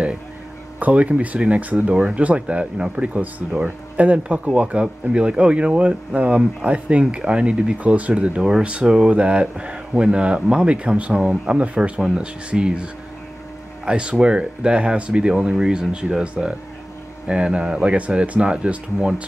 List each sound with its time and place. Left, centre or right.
0.7 s speech: right
8.4 s speech: centre
13.8 s speech: centre